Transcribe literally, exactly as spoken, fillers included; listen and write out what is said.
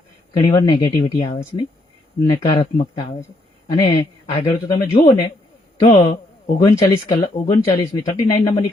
ઘણીવાર નેગેટિવિટી આવે છે, નહીં, નકારાત્મકતા આવે છે. અને આગળ તો તમે જુઓ ને તો ઓગણચાલીસ કલાક, ઓગણચાલીસમી, થર્ટી નાઇન નંબરની.